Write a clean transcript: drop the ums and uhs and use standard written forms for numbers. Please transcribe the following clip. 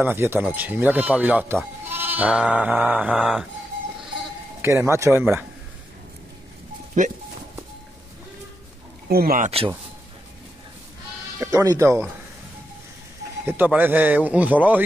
Nació esta noche. Y mira qué espabilado está. ¿Qué eres, macho o hembra? Un macho. Qué bonito. Esto parece un zoológico.